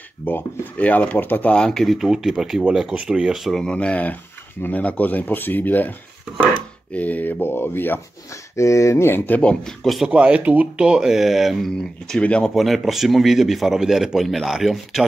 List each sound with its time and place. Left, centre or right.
0.2 s speech: left
1.6 s speech: centre
3.6 s speech: centre
8.5 s speech: left; by 10.0 s centre
10.0 s speech: centre
12.1 s speech: centre
12.5 s speech: centre